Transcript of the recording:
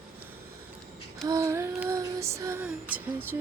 한라산 제주.